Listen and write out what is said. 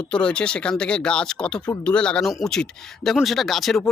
রয়েছে সেখান থেকে গাছ কত ফুট দূরে লাগানো উচিত? দেখুন, সেটা গাছের উপর।